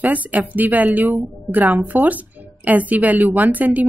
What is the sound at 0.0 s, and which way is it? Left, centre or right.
A woman's voice, right.